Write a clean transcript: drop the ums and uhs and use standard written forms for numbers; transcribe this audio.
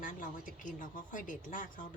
นั้นเราก็จะกินเราก็ค่อยเด็ดรากเขา